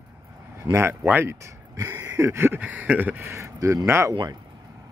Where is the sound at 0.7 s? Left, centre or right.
Right.